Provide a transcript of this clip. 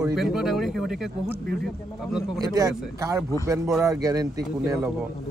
ভূপেন বৰা ডাঙৰীয়া শেহতীয়াকৈ বহুত বিৰোধী আপোনালোকৰ কথা এতিয়া কাৰ ভূপেন বৰাৰ গেৰেণ্টি কোনে ল'ব?